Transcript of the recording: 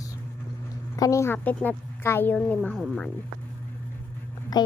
Kani hapit na kayo ni mahuman. Kay